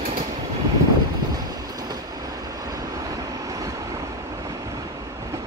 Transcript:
(no speech)